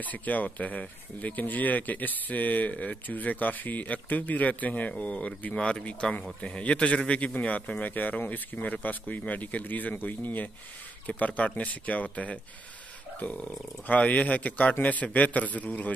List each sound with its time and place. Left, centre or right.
0.0 s speech: left